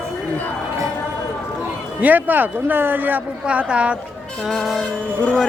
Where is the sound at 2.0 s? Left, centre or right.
Right.